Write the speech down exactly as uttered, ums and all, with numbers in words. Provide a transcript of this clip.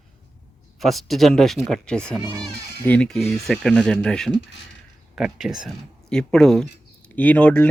First generation cut చేశాను, దీనికి second generation cut చేశాను. ఇప్పుడు ఈ నోడ్లని.